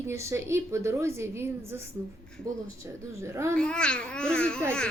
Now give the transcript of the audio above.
І по дорозі він заснув. Було ще дуже рано. В результаті